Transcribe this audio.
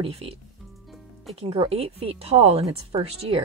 Feet. It can grow 8 feet tall in its first year.